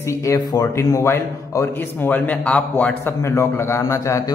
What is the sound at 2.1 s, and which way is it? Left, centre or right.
Speech, left.